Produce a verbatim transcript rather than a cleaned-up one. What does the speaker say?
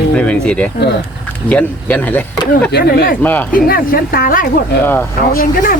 ไม่เป็นสิเด้ เขียนเขียนให้เลย เขียนให้เลย มา ทีมงานเขียนตาไล่พวด เออ เอาเองก็น่า